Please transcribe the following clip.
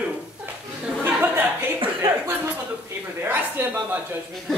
He put that paper there. He wasn't supposed to put the paper there. I stand by my judgment.